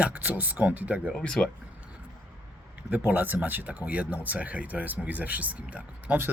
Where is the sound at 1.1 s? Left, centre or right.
Centre.